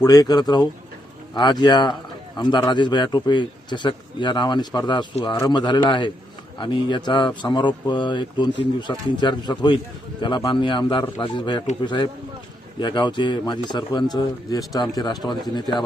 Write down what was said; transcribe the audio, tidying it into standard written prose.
पुढेही करत राहू. आज या आमदार राजेश भैया टोपे चषक या नावाने स्पर्धा आरंभ झालेला आहे आणि याचा समारोप एक 2-3 दिवसात, 3-4 दिवसात होईल. त्याला माननीय आमदार राजेश भैया टोपे साहेब, या गावचे माजी सरपंच, ज्येष्ठ आमचे राष्ट्रवादीचे नेते.